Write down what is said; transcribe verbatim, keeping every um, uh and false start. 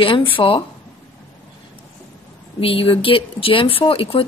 M four, we will get G M four equal